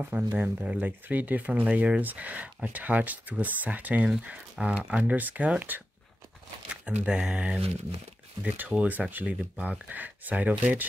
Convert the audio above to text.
And then there are like three different layers attached to a satin underskirt, and then the tulle is actually the back side of it.